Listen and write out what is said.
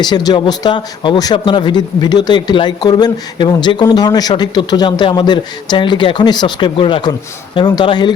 দেশের যে অবস্থা, অবশ্যই আপনারা ভিডিওতে একটি লাইক করবেন এবং যে কোনো ধরনের সঠিক তথ্য জানতে আমাদের চ্যানেলটিকে এখনই সাবস্ক্রাইব করে রাখুন। এবং তারা।